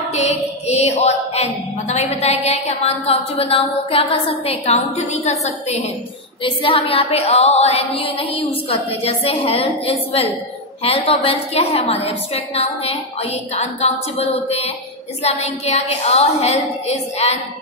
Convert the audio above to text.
Take a और N, मतलब वही बताया गया है कि हम अनकाउंटेबल नाउन को क्या कर सकते हैं, काउंट नहीं कर सकते हैं, तो इसलिए हम यहाँ पे अ और एन you नहीं यूज करते। जैसे health is wealth, health और वेल्थ क्या है हमारे एब्स्ट्रैक्ट नाउन है और ये अनकाउंटेबल होते हैं, इसलिए हमने इनके आगे a health is an.